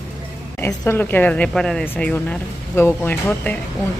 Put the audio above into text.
Esto es lo que agarré para desayunar. Huevo con ejote, un